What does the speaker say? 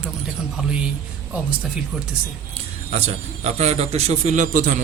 মোটামুটি এখন ভালোই অবস্থা ফিল করতেছে। আচ্ছা, আপনারা ডক্টর শফিউল্লাহ প্রধান।